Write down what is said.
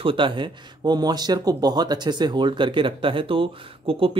होता है वो मॉइस्चर को बहुत अच्छे से होल्ड करके रखता है। तो कोकोपीट।